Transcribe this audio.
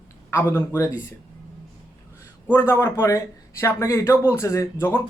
আবেদন করে দিছে। করে দেওয়ার পরে সে আপনাকে এটাও বলছে যে যখন